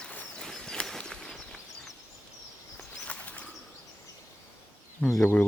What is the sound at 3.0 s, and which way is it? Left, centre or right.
Bird, left.